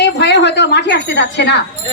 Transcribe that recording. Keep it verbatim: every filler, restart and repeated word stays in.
ভয়ে হয়তো মাঠে আসতে যাচ্ছে না।